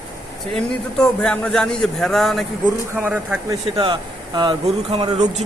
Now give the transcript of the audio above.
আচ্ছা, এমনিতে তো ভাই আমরা জানি যে ভেড়া নাকি গরুর খামারে থাকলে সেটা গরুর খামারে রোগ।